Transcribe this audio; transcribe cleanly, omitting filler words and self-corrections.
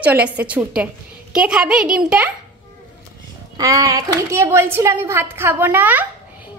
চলে এসছে ছুটে। কে খাবে এই ডিমটা? হ্যাঁ, এখনই কে বলছিল আমি ভাত খাবো না?